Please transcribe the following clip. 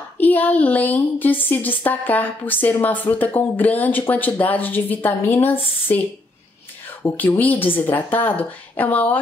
E além de se destacar por ser uma fruta com grande quantidade de vitamina C. O kiwi desidratado é uma